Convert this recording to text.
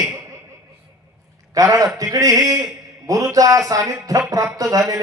कारण तिकडीही गुरुचा सानिध्य प्राप्त झालेले.